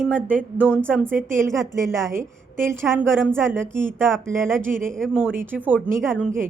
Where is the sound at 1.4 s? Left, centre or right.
Centre.